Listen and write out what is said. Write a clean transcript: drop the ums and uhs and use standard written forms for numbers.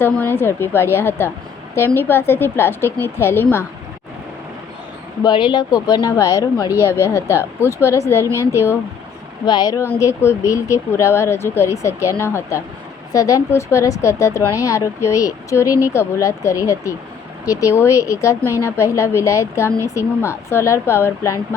ઇસમોને ઝડપી પાડ્યા હતા. તેમની પાસેથી પ્લાસ્ટિકની થેલીમાં બળેલા કોપરના વાયરો મળી આવ્યા હતા. પૂછપરછ દરમિયાન તેઓ વાયરો અંગે કોઈ બિલ કે પુરાવા રજૂ કરી શક્યા ન હતા. સઘન પૂછપરછ કરતા ત્રણેય આરોપીઓએ ચોરીની કબૂલાત કરી હતી કે તેઓએ એકાદ મહિના પહેલા વિલાયત ગામની સીમમાં સોલાર પાવર પ્લાન્ટમાં.